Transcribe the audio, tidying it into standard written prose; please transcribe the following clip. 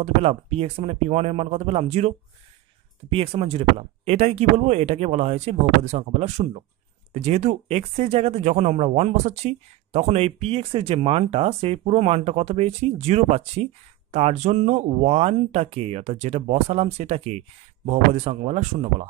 কত পেলাম? P x মানে পি ওয়ানের মান কত পেলাম? 0। তো পি এক্স মান 0 পেলাম। এটাকে কি বলবো? এটাকে বলা হয়েছে বহুপদী সংখ্যামালা শূন্য। তো যেহেতু এক্স এর জায়গাতে যখন আমরা 1 বসাচ্ছি তখন এই পি এক্স এর যে মানটা, সেই পুরো মানটা কত পেয়েছি? 0 পাচ্ছি। তার জন্য ওয়ানটাকে, অর্থাৎ যেটা বসালাম সেটাকে বহুপদী সংখ্যামালা শূন্য বলা।